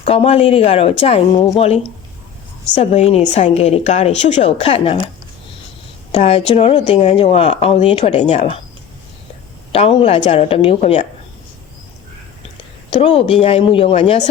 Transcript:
ကောင်မလေးတွေကတော့ကြိုင်ငိုပေါ့လေ။စက်ဘီးတွေဆိုင်ကယ်တွေကားတွေရှုပ်ရှုပ်ခတ်နာပါ။ဒါကျွန်တော်တို့သင်္ကန်းကျွန်းကအောင်စာရင်းထွက်တယ်ညပါ။တောင်ဥက္ကလာကျတော့တမျိုးခင်ဗျ။သူတို့ပညာရေးမှူးရုံးကည